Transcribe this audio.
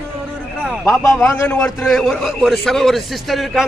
பாபா வாங்கன்னு ஒருத்தர் ஒரு சிஸ்டர் இருக்காங்க.